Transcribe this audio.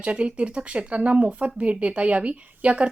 राज्यातील तीर्थक्षेत्रांना मोफत भेट देता यावी याकरता.